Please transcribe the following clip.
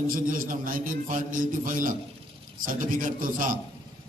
Mention చేసినాం 1985లో సర్టిఫికేట్తో సహా.